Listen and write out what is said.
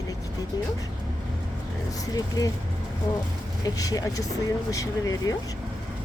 Deniyor. Sürekli o ekşi acı suyunu dışarı veriyor.